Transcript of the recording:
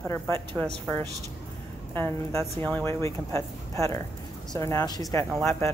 Put her butt to us first, and that's the only way we can pet her. So now she's gotten a lot better.